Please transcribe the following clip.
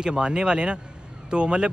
के मानने वाले ना, तो मतलब।